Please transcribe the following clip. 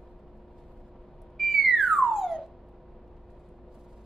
(no speech)